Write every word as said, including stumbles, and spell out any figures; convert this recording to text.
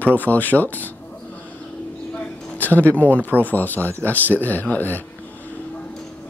Profile shots. Turn a bit more on the profile side. That's it there, right there.